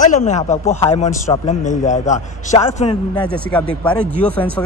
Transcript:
में यहाँ पर आपको high mount stop lamp मिल जाएगा। Shark fin antenna जैसे कि आप देख पा रहे हैं, जियो फेंस।